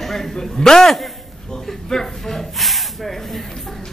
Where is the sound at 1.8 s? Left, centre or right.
Centre.